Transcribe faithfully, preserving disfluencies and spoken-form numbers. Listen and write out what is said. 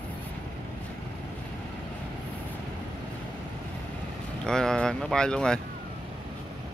Rồi, rồi, nó bay luôn rồi.